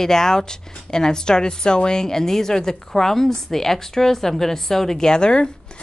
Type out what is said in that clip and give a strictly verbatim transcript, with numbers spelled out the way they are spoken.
Out, and I've started sewing, and these are the crumbs, the extras I'm gonna sew together.